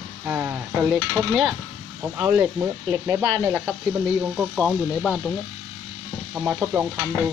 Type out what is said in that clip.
แต่เหล็กพวกเนี้ยผมเอาเหล็กมือเหล็กในบ้านนี่แหละครับ ที่มันมีกองอยู่ในบ้านตรงนี้ เอามาทดลองทำดู